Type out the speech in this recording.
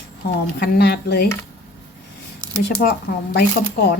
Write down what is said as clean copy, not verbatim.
หอมขนาดเลย โดยเฉพาะหอมใบกอมก่อ